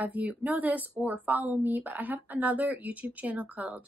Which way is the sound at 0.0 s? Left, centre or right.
Right.